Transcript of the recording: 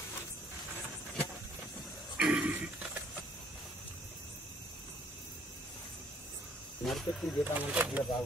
Marketing చేద్దామంటే.